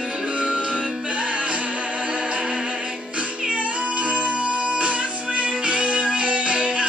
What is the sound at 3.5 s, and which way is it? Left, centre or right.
Music, right.